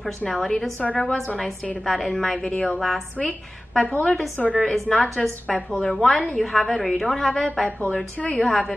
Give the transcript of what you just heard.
Personality disorder was when I stated that in my video last week. Bipolar disorder is not just bipolar 1, you have it or you don't have it, bipolar 2, you have it.